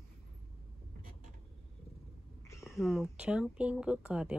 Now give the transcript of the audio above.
もうキャンピングカーで。